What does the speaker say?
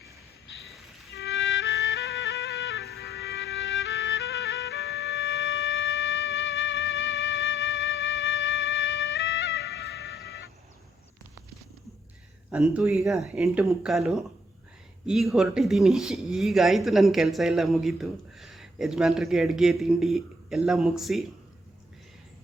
ಅಂತೂ ಈಗ 8:45, ಈಗ ಹೊರಟಿದ್ದೀನಿ. ಈಗಾಯಿತು ನನ್ನ ಕೆಲಸ ಎಲ್ಲ ಮುಗೀತು. ಯಜಮಾನ್ರಿಗೆ ಅಡುಗೆ ತಿಂಡಿ ಎಲ್ಲ ಮುಗಿಸಿ.